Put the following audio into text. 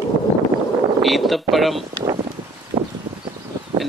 ഈത്തപ്പഴം.